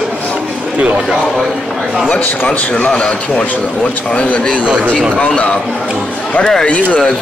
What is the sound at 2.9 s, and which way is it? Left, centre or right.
A man's voice, centre.